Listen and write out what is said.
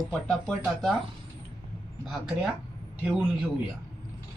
पटापट आता भाकऱ्या ठेवून घेऊया.